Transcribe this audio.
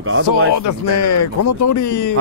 そうですね、この通り。